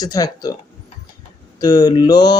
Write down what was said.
থাকতো। তো ল।